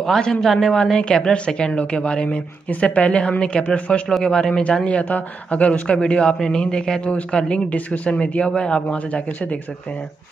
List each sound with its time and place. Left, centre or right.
0.0 s a woman's voice: centre